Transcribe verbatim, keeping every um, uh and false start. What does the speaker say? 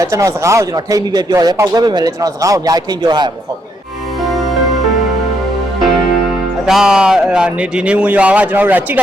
ကျွန်တော်စကားကိုကျွန်တော်ထိန်းပြီးပဲပြောတယ်ပေါက်ကွဲပေမဲ့လည်းကျွန်တော်စကားကိုအများကြီးထိန်းပြောထားရပေါ့ဟုတ်ဒါနေဒီနေဝင်ရွာကကျွန်တော်တို့ကကြည့်။